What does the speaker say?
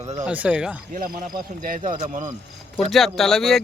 असं आहे का? तिला मनापासून द्यायचा होता म्हणून. पुढच्या हप्त्याला बी एक.